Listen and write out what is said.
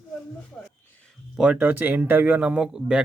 পরেরটা হচ্ছে এন্টামিবা নামক।